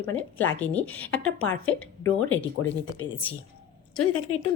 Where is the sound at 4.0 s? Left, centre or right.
Left.